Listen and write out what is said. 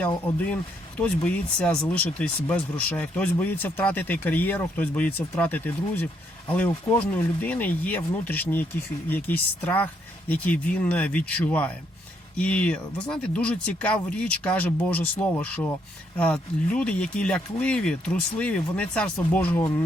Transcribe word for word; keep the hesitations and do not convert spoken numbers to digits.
Один, хтось боїться залишитись без грошей, хтось боїться втратити кар'єру, хтось боїться втратити друзів. Але у кожної людини є внутрішній якийсь, якийсь страх, який він відчуває. І ви знаєте, дуже цікаву річ каже Боже Слово, що е, люди, які лякливі, трусливі, вони Царство Божого.